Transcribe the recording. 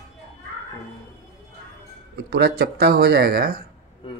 ये पूरा चपटा हो जाएगा।